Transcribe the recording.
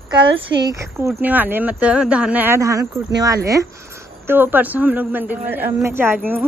कल सीख कूटने वाले, मतलब धान, नया धान कूटने वाले हैं। तो परसों हम लोग मंदिर में, अब मैं जा रही हूँ।